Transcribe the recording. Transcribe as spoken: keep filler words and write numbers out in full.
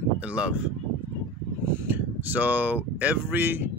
and love. So every